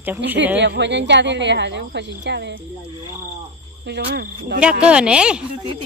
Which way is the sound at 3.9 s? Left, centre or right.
Right.